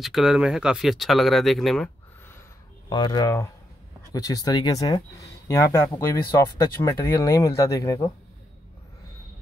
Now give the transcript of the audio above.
Colour में है, काफ़ी अच्छा लग रहा है देखने में। और कुछ इस तरीके से है। यहाँ पे आपको कोई भी soft touch material नहीं मिलता देखने को।